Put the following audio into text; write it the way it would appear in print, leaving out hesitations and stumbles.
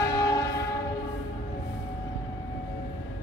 (no speech)